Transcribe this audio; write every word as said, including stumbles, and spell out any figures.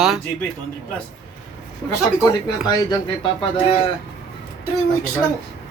G B, two hundred plus. Makapag-connect na tayo dyan kay Papa da. Three weeks lang.